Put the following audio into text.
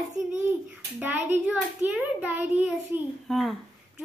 ऐसी नहीं, डायरी जो आती है ना, डायरी ऐसी। हाँ।